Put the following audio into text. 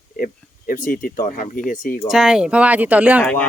FC ติดต่อทางพี่เคซี่ก่อน ใช่ เพราะว่าติดต่อเรื่อง เพราะว่า